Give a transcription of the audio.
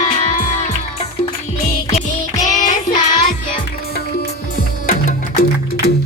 నీకే సాధ్యము.